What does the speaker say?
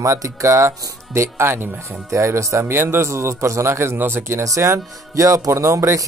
Temática de anime, gente. Ahí lo están viendo, esos dos personajes, no sé quiénes sean. Lleva por nombre.